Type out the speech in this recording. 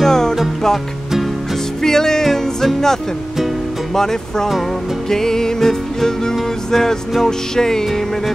Earn a buck, 'cause feelings are nothing but money from a game. If you lose, there's no shame, and if